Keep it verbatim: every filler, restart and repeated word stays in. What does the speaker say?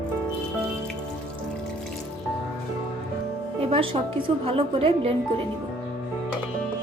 এবার সব কিছু ভালো করে ব্লেন্ড করে নিব।